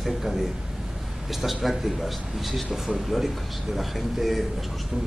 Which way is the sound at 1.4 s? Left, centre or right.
Centre.